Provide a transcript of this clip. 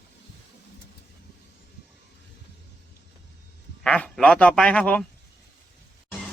ฮะรอต่อไปครับผม